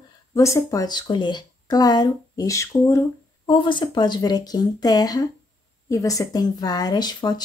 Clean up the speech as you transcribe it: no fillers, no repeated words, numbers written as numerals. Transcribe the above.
Você pode escolher claro, escuro, ou você pode vir aqui em terra e você tem várias fotinhas.